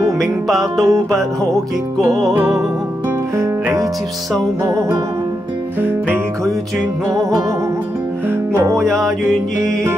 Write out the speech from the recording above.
明白到不可結果。你接受我，你拒絕我，我也願意。